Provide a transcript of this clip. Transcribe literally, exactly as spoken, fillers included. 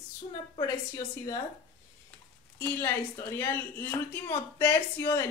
Es una preciosidad. Y la historia, el último tercio del